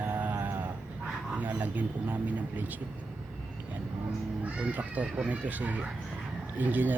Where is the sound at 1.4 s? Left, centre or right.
Right.